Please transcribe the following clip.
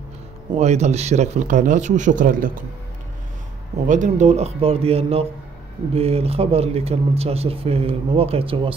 وأيضا الاشتراك في القناة، وشكرا لكم. وغادي نبداو الأخبار ديالنا بالخبر اللي كان منتشر في مواقع التواصل.